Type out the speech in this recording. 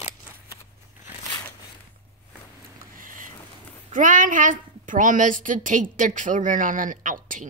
Gran has promised to take the children on an outing.